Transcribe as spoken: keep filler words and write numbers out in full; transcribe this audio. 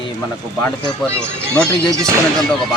మనకు bond paper notary చేయించుకున్నటువంటి ఒక.